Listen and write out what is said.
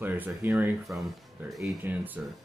Players are hearing from their agents or